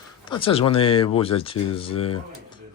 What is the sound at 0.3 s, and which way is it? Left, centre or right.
A man's voice, centre.